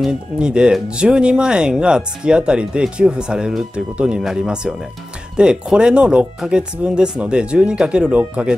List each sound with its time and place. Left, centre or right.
0.1 s speech: right